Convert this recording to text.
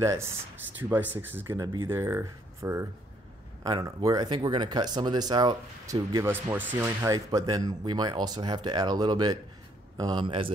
That 2x6 is gonna be there for, I don't know. I think we're gonna cut some of this out to give us more ceiling height, but then we might also have to add a little bit as